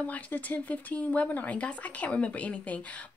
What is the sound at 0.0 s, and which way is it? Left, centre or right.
Speech, left.